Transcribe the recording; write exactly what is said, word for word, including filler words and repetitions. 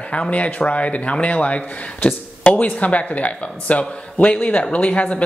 How many I tried and how many I liked, just always come back to the iPhone. So lately that really hasn't been